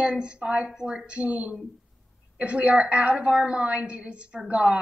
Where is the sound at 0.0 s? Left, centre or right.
Centre.